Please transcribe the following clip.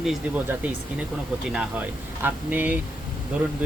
জিনিস দিব যাতে স্কিনে কোনো ক্ষতি না হয়। আপনি ধরুন।